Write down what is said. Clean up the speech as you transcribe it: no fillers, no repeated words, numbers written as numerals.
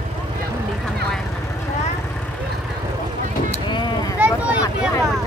Dẫn mình đi tham quan. Có thu hoạch của hai.